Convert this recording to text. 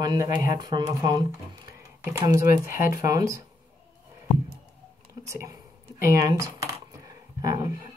One that I had from a phone. It comes with headphones. Let's see. And